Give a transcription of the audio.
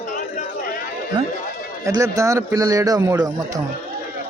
ఎట్లా చెప్తున్నారు పిల్లలు? 7 3 మొత్తం.